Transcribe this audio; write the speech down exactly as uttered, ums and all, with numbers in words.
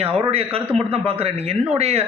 அவருடைய கருத்து மட்டும் தான் பார்க்குற, நீ என்னுடைய.